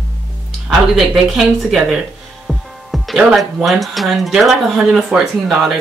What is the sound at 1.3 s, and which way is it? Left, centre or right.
Speech, centre.